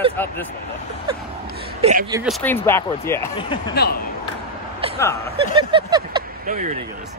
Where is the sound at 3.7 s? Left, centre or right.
Left.